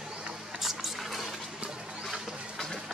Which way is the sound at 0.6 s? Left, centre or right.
Centre.